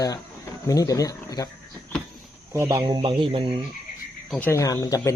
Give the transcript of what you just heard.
มินิแบบนี้นะครับ เพราะว่าบางมุมบางที่มัน ต้องใช้งานมันจำเป็น